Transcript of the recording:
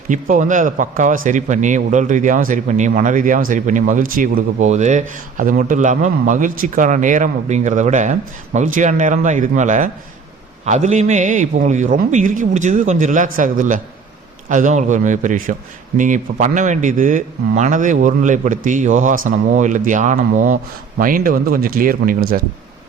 இப்போ வந்து அதை பக்காவாக சரி பண்ணி, உடல் ரீதியாகவும் சரி பண்ணி, மன ரீதியாகவும் சரி பண்ணி மகிழ்ச்சியை கொடுக்க போகுது. அது மட்டும் இல்லாமல் மகிழ்ச்சிக்கான நேரம் அப்படிங்கிறத விட மகிழ்ச்சிக்கான நேரம் தான் இதுக்கு மேலே. அதுலேயுமே இப்போ உங்களுக்கு ரொம்ப இறுக்கி பிடிச்சது கொஞ்சம் ரிலாக்ஸ் ஆகுது இல்லை, அதுதான் உங்களுக்கு ஒரு மிகப்பெரிய விஷயம். நீங்கள் இப்போ பண்ண வேண்டியது மனதை ஒருநிலைப்படுத்தி யோகாசனமோ இல்லை தியானமோ மைண்டை வந்து கொஞ்சம் கிளியர் பண்ணிக்கணும் சார்.